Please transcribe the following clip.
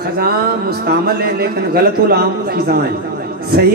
खज़ां मुस्तामल है लेकिन गलतुल आम खिज़ां है। सही।